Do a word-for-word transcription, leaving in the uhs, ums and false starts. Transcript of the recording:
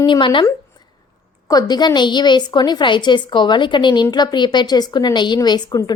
మనం కొద్దిగా నెయ్యి వేసుకొని ఫ్రై చేసుకోవాలి. ఇక్కడ నేను ఇంట్లో ప్రిపేర్ చేసుకున్న నెయ్యిని వేసుకుంటున్నాను.